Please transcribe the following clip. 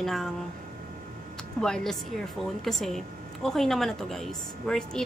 Ng wireless earphone kasi okay naman na to, guys. Worth it.